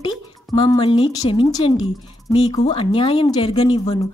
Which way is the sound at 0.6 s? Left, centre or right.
Centre.